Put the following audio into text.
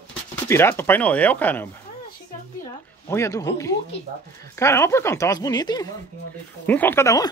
Que pirata, Papai Noel, caramba. Ah, achei que era um pirata. Olha, do Hulk. Hulk. Caramba, porcão, tá umas bonitas, hein? Um conto cada uma?